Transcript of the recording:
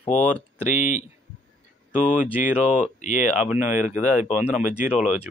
4320A அப்படின்னு இருக்குது. அது இப்போ வந்து நம்ம ஜீரோவில் வச்சு.